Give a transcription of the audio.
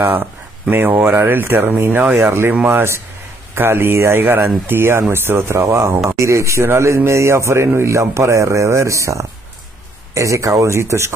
Mejorar el terminado y darle más calidad y garantía a nuestro trabajo. Direccionales, media, freno y lámpara de reversa. Ese cajoncito es